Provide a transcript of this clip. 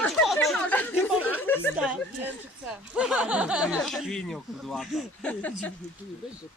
Chodź, nie możesz usta. Nie wiem, czy chcę. Ty świnio kudłata.